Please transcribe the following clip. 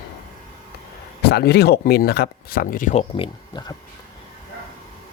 สันอยู่ที่ 6 มิลนะครับ สันอยู่ที่ 6 มิลนะครับ